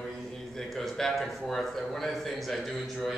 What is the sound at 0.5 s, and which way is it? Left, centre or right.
A man's voice, centre.